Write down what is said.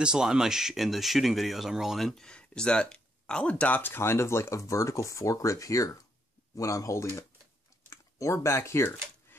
This a lot in the shooting videos I'm rolling in, is that I'll adopt kind of like a vertical foregrip here when I'm holding it, or back here.